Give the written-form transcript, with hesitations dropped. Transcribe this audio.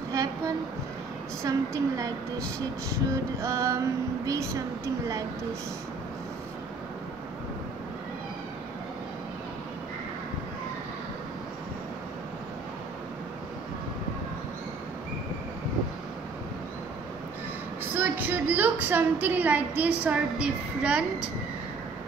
Happen something like this. It should be something like this. So it should look something like this or different.